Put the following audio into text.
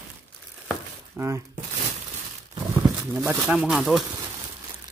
Đây. 3.8 một hàng thôi.